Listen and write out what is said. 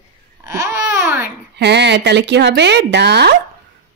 On. হ্যাঁ, তাহলে কি হবে? দা।